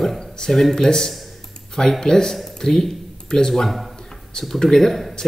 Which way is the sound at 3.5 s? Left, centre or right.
Centre.